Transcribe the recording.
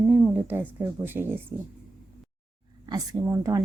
মূলত আজকে বসে গেছি। আজকে মনটা অনেক।